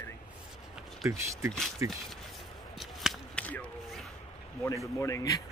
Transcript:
Tugsh, tugsh, tugsh. Yo, morning, good morning.